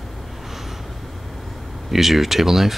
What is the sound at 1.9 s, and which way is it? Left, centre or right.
Speech, centre.